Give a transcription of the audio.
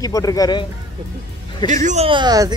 போட்டிருக்காரு.